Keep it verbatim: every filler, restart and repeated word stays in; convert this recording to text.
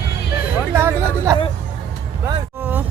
लागलं तुला. बस.